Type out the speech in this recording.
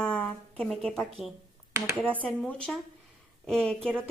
Que me quepa aquí. No quiero hacer mucha. Quiero